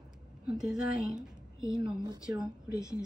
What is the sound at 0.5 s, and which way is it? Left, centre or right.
A woman's voice, centre.